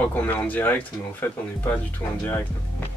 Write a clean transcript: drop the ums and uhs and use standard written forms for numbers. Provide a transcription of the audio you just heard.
Crois qu'on est en direct, mais en fait on n'est pas du tout en direct.